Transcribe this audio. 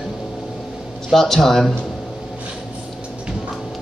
It's about time.